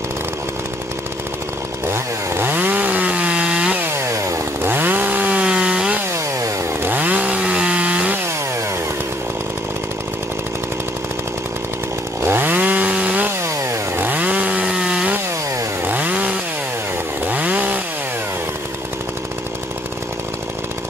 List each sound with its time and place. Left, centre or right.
1.9 s chainsaw: right; by 3.8 s centre
3.9 s chainsaw: right
4.6 s chainsaw: right; by 5.9 s centre
6.1 s chainsaw: right
6.9 s chainsaw: right
12.2 s chainsaw: right
13.4 s chainsaw: right
14.0 s chainsaw: right
15.8 s chainsaw: right